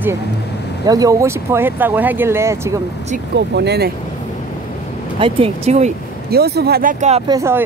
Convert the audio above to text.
여기 오고 싶어 했다고 하길래 지금 찍고 보내네. 화이팅! 지금 여수 바닷가 앞에서.